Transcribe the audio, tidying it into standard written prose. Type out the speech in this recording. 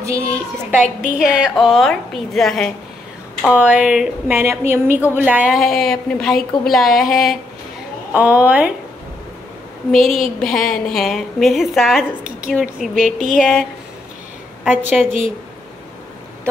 जी spaghetti है और pizza है। और मैंने अपनी अम्मी को बुलाया है, अपने भाई को बुलाया है और मेरी एक बहन है मेरे साथ, उसकी क्यूट सी बेटी है। अच्छा जी।